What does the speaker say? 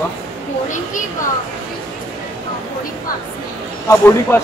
Boarding की boarding pass? हाँ, boarding pass.